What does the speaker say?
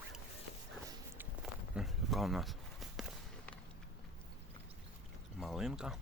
Ось така у нас малинка.